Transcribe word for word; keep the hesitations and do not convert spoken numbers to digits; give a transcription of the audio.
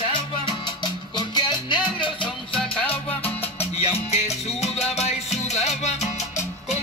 Porque al negro son sacaba, y aunque sudaba y sudaba.